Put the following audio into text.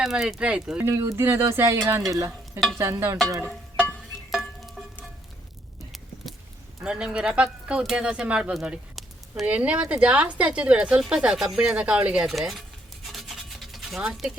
ಇಟ್ಟರೆ ಆಯಿತು. ನಿಮಗೆ ಉದ್ದಿನ ದೋಸೆ ಆಗಿ ಕಾಣುದಿಲ್ಲ, ಎಷ್ಟು ಚಂದ ಉಂಟು ನೋಡಿ. ನೋಡಿ, ನಿಮಗೆ ರಪಕ್ಕ ಉದ್ದಿನ ದೋಸೆ ಮಾಡ್ಬೋದು ನೋಡಿ. ನೋಡಿ, ಎಣ್ಣೆ ಮತ್ತೆ ಜಾಸ್ತಿ ಹಚ್ಚೋದು ಬೇಡ, ಸ್ವಲ್ಪ ಸಾಕು ಕಬ್ಬಿಣದ ಕಾವಳಿಗೆ. ಆದರೆ ನಾನ್ಸ್ಟಿಕ್.